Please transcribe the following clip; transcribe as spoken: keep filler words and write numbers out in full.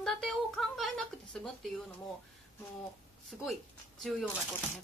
立を考えなくて済むっていうのももうすごい重要なことね。